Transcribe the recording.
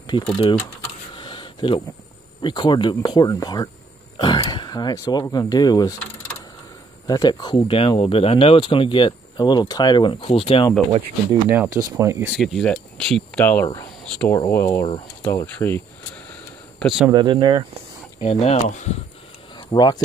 People do. They don't record the important part. Alright, so what we're going to do is let that cool down a little bit. I know it's going to get a little tighter when it cools down, but what you can do now at this point is get you that cheap dollar store oil or Dollar Tree. Put some of that in there, and now rock